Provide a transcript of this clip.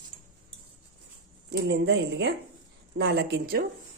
ಇಲ್ಲಿಂದ ಇಲ್ಲಿಗೆ 4 ಇಂಚು.